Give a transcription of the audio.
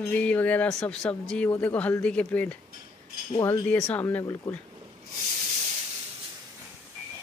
वगैरह सब सब्जी, वो देखो हल्दी के पेड़, वो हल्दी है सामने बिल्कुल।